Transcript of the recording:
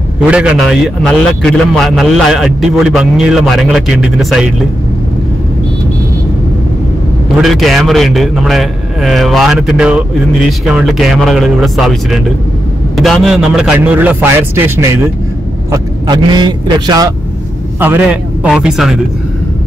ഇവിടെ കണ്ട ഈ നല്ല കിടിലം നല്ല അടിപൊളി ഭംഗിയുള്ള മരങ്ങളൊക്കെ ഉണ്ട് ഇതിന്റെ സൈഡിൽ. ഇവിടെ ഒരു ക്യാമറയുണ്ട്, നമ്മുടെ വാഹനത്തിന്റെ ഇത് നിരീക്ഷിക്കാൻ വേണ്ടി ക്യാമറകൾ ഇവിടെ സ്ഥാപിച്ചിട്ടുണ്ട്. ഇതാണ് നമ്മുടെ കണ്ണൂരുള്ള ഫയർ സ്റ്റേഷൻ. ഇത് അഗ്നി രക്ഷാ അവരെ ഓഫീസാണിത്.